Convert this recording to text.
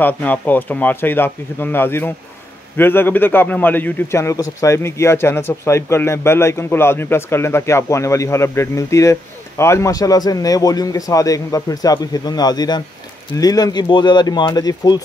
साथ में आपका होस्ट अम्मार शाहिद आपकी खिदमत में हाजिर हूँ। व्यूअर्स, अगर अभी तक आपने हमारे यूट्यूब चैनल को सब्सक्राइब नहीं किया, चैनल सब्सक्राइब कर लें, बेल आइकन को लाजमी प्रेस कर लें ताकि आपको आने वाली हर अपडेट मिलती रहे। आज माशाल्लाह से नए वॉल्यूम के साथ एक मतलब फिर से आपकी खिदमत में हाजिर हैं। लीलन की बहुत ज़्यादा डिमांड है जी, फुल।